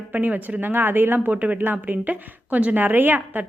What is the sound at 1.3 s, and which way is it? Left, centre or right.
A woman's voice, right.